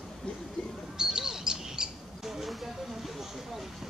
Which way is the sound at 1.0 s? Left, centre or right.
Centre.